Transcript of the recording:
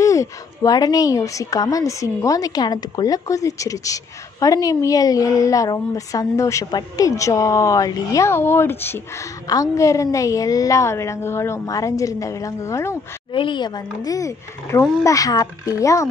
உடனே யோசிக்காமல் அந்த சிங்கம் அந்த கிணத்துக்குள்ளே குதிச்சிருச்சு. உடனே முயல் எல்லாம் ரொம்ப சந்தோஷப்பட்டு ஜாலியாக ஓடிச்சு. அங்கே இருந்த எல்லா விலங்குகளும், மறைஞ்சிருந்த விலங்குகளும் வெளியே வந்து ரொம்ப ஹாப்பியாக.